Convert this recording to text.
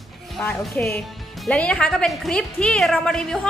ไปโอเค และนี่นะคะก็เป็นคลิปที่เรามารีวิวห้อง